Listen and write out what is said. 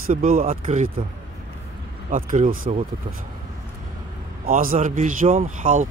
Было открыто. Открылся вот этот Азербайджан.